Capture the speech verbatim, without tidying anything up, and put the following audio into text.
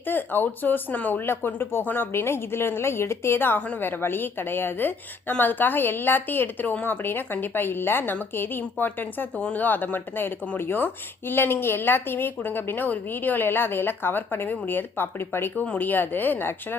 Out source நம்ம உள்ளே கொண்டு போகணும் அப்படின்னா இதுலேருந்துலாம் எடுத்தே தான் ஆகணும், வேறு வழியே கிடையாது. நம்ம அதுக்காக எல்லாத்தையும் எடுத்துருவோமா அப்படின்னா கண்டிப்பாக இல்லை. நமக்கு எது இம்பார்ட்டன்ஸாக தோணுதோ அதை மட்டும்தான் எடுக்க முடியும். இல்லை நீங்கள் எல்லாத்தையுமே கொடுங்க அப்படின்னா ஒரு வீடியோல எல்லாம் அதையெல்லாம் கவர் பண்ணவே முடியாது, அப்படி படிக்கவும் முடியாது. ஆக்சுவலாக.